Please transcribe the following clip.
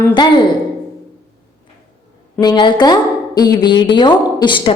നിങ്ങൾക്ക് ഈ വീഡിയോ ഇഷ്ട.